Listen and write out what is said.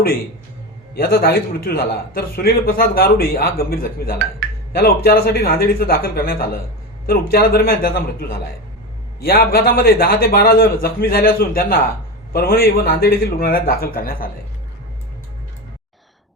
गारुडी याचा जागीच मृत्यू झाला, तर सुनील प्रसाद गारुडी हा गंभीर जखमी झाला आहे. त्याला उपचारासाठी नांदेड इथं दाखल करण्यात आलं, तर उपचारादरम्यान त्याचा मृत्यू झाला आहे. या अपघातामध्ये 10 ते 12 जण जखमी झाले असून त्यांना परभणी व नांदेड येथील रुग्णालयात दाखल करण्यात आले आहे.